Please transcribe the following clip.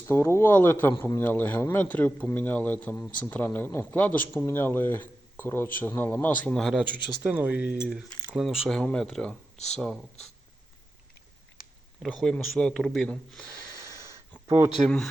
Реставрували, там поміняли геометрію, поміняли там центральний, ну, вкладиш поміняли, коротше, гнала масло на гарячу частину і клинивша геометрія. Все, от. Рахуємо сюди турбіну. Потім.